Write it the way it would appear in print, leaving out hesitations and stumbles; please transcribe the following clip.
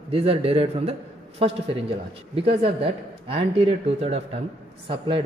These are derived from the first pharyngeal arch. Because of that, anterior two-thirds of tongue supplied